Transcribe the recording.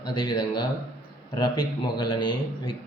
అదేవిధంగా రఫీక్ మొఘల్ అనే వ్యక్తి.